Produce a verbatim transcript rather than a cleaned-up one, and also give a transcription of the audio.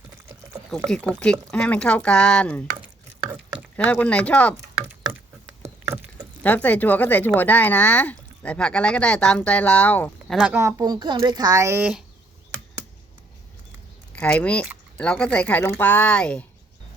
คลุกคลิกคลุกคลิกให้มันเข้ากัน ถ้าคนไหนชอบ ชอบใส่ถั่วก็ใส่ถั่วได้นะ ใส่ผักอะไรก็ได้ตามใจเรา แล้วเราก็มาปรุงเครื่องด้วยไข่ ไข่มิเราก็ใส่ไข่ลงไป